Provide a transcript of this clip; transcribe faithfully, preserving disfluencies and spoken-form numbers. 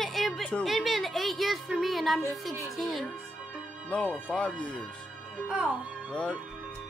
It, Two. It's been eight years for me, and I'm sixteen. No, five years. Oh. Right?